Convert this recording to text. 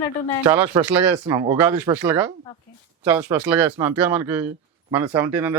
చాలా స్పెషల్గా ఇస్తున్నాం, ఉగాది స్పెషల్గా. చాలా స్పెషల్గా ఇస్తున్నాం. అందుకని మనకి మన 1700.